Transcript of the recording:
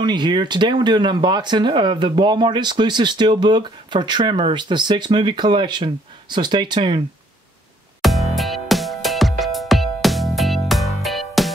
Tony here. Today I'm going to do an unboxing of the Walmart exclusive steelbook for Tremors, the 6-movie collection. So stay tuned.